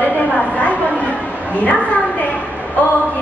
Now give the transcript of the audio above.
れでは最後に皆さんで大き